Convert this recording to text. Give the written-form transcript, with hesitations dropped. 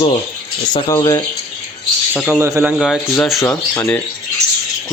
O. Sakal ve sakalları falan gayet güzel şu an. Hani.